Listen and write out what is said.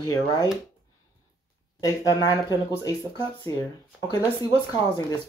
Here, right? A Nine of Pentacles, Ace of Cups here. Okay, let's see what's causing this.